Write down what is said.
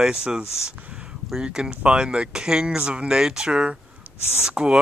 Places where you can find the kings of nature, squirrels.